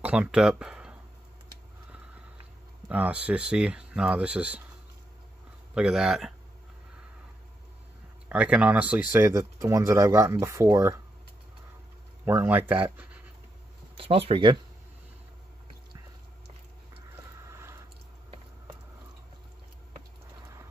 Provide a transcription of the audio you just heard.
Clumped up. Oh, see? No, this is... Look at that. I can honestly say that the ones that I've gotten before weren't like that. It smells pretty good.